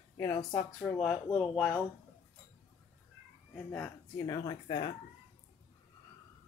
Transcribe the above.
You know, socks for a little while. And that, you know, like that.